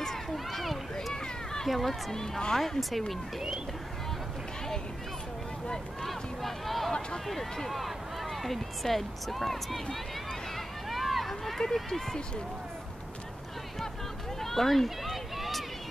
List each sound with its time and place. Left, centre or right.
0.3 s run: centre
1.1 s a sound: left
1.9 s speech: centre
3.1 s speech: centre
6.0 s speech: centre
7.7 s run: centre
8.8 s speech: centre
10.9 s a sound: centre
11.7 s speech: centre
14.4 s speech: centre